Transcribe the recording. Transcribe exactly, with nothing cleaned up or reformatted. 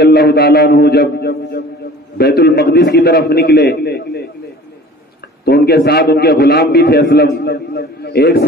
अल्लाह ताला अन्हु जब बैतुल मक़दिस की तरफ निकले तो उनके साथ उनके गुलाम भी थे असलम। एक।